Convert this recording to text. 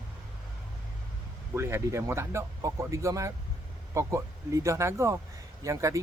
Buleh jadi demo takdok pokok lidoh nago. Yang ketigo.